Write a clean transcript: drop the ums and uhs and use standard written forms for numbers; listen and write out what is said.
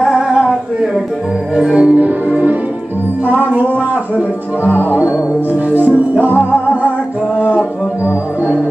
Happy again. I'm laughing at clouds so dark up above.